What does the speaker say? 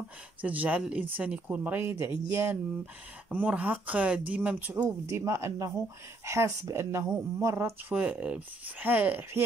تجعل الإنسان يكون مريض، عيان، مرهق، ديما متعوب، ديما انه حاس بانه مرت في.